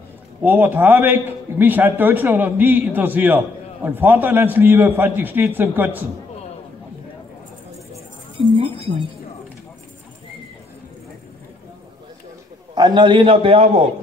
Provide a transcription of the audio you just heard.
Robert Habeck, mich hat Deutschland noch nie interessiert. Und Vaterlandsliebe fand ich stets zum Kotzen. Annalena Baerbock.